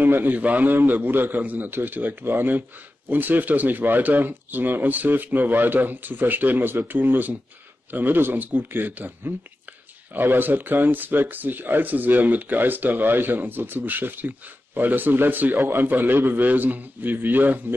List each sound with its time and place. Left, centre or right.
0.0 s a man's voice: right
0.4 s speech: right
15.6 s a man's voice: right